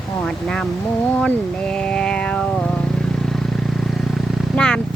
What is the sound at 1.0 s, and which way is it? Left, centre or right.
Vehicle, centre.